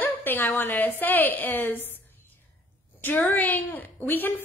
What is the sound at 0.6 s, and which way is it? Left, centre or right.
A woman's voice, left.